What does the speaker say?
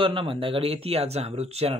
गर्नभन्दा अगाडि यति आज हाम्रो च्यानल।